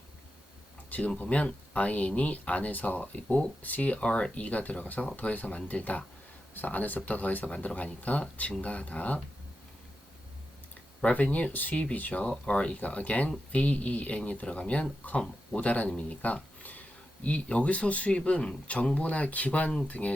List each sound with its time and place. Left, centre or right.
0.9 s a sound: left
1.2 s speech: left
3.6 s speech: left
11.0 s speech: left
16.0 s a sound: left
17.2 s speech: left